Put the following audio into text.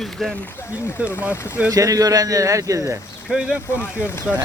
Köyümüzden bilmiyorum artık. Seni görenler herkese. Köyden konuşuyorduk zaten.